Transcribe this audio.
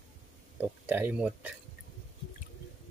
ตกใจหมด